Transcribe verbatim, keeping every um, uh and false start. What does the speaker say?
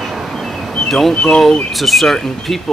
Don't go to certain people.